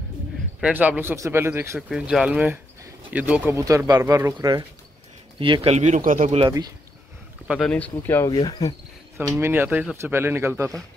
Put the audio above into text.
Friends आप लोग सबसे पहले देख सकते हैं जाल में ये दो कबूतर बार बार रुक रहे हैं। ये कल भी रुका था गुलाबी, पता नहीं इसको क्या हो गया, समझ में नहीं आता। ये सबसे पहले निकलता था।